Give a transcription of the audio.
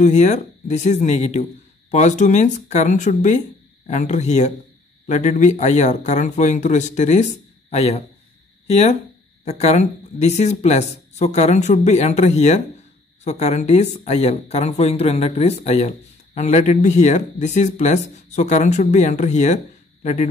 Here this is negative. Positive means current should be enter here. Let it be IR. Current flowing through resistor is IR. Here the current, this is plus, so current should be enter here. So current is IL. Current flowing through inductor is IL. And let it be here, this is plus, so current should be enter here. Let it